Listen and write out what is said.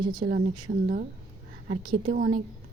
এসেছিল অনেক সুন্দর, আর খেতেও অনেক।